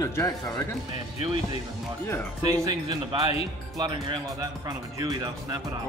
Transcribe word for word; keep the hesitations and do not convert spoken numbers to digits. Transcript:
Jacks, I reckon. And Jewies even, like yeah. So these things in the bay, fluttering around like that in front of a Jewie, they'll snap it up.